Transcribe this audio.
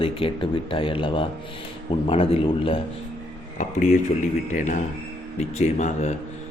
கேட்டுவிட்டாய் அல்லவா? உன் மனதில் உள்ள அப்படியே சொல்லிவிட்டேனா? நிச்சயமாக.